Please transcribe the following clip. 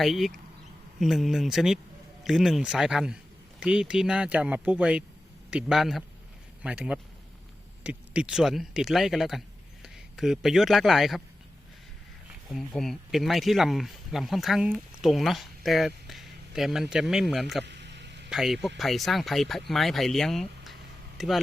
อีก หนึ่งชนิดหรือหนึ่งสายพันธุ์ที่น่าจะมาปลูกไว้ติดบ้านครับ หมายถึงว่า ติดสวนติดไร่กันแล้วกัน คือประโยชน์หลากหลายครับ ผมเป็นไม้ที่ลำค่อนข้างตรงเนาะแต่มันจะไม่เหมือนกับ ไผ่พวกไผ่สร้างไผ่ไม้ไผ่เลี้ยง ที่ว่า